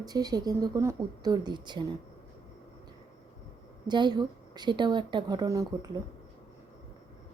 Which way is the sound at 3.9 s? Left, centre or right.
Centre.